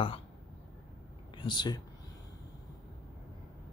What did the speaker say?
You can see.